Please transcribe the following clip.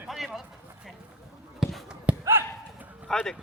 가야 돼.